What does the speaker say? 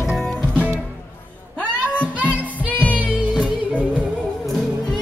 I will better see.